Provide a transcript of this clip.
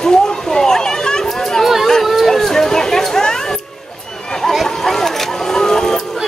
Olha lá. É o cheiro da cachaça.